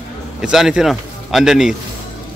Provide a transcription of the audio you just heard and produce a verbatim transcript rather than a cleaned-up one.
It's on it, you know, underneath.